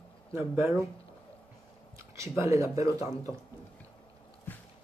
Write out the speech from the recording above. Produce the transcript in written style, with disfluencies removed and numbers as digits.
Davvero ci vale davvero tanto.